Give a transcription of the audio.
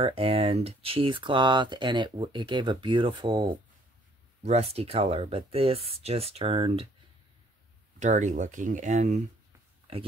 And cheesecloth, and it gave a beautiful rusty color, but this just turned dirty looking. And again,